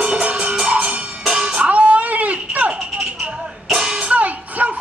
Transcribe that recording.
来人，带枪。